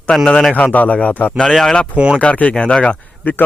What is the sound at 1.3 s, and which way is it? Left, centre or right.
Speech, centre.